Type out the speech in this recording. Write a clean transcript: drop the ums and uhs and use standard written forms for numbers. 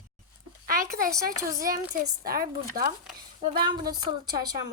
Arkadaşlar, çözeceğim testler burada. Ve ben burada salı, çarşamba,